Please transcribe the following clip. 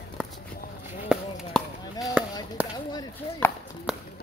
I know, I wanted for you.